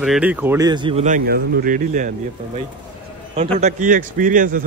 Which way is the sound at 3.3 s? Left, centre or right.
Centre.